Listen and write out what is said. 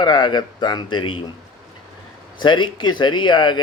தவறாகத்தான் தெரியும். சரிக்கு சரியாக.